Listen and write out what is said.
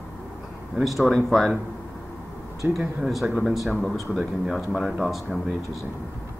Restoring file, ठीक है, recycle bin से हम लोग इसको देखेंगे। आज हमारा टास्क है, हमारी ये चीज़ें हैं।